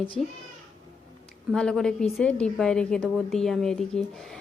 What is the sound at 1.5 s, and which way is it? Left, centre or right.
A woman's voice, centre.